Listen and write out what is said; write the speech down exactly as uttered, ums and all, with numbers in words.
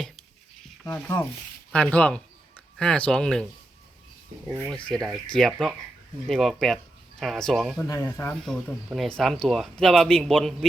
พานท่อง พานทองห้าสองหนึ่งโอ้ยเสียดายเกียบเนาะ อืม เลขออกแปดห้าสอง เพิ่นให้สามตัวต้น เพิ่นให้สามตัวแต่ว่าวิ่งบน